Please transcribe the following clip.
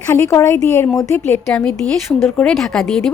খালি কড়াই দিয়ে এর মধ্যে প্লেটটা আমি দিয়ে সুন্দর করে ঢাকা দিয়ে দিব।